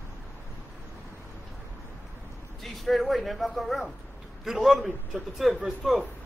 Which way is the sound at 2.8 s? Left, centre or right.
Centre.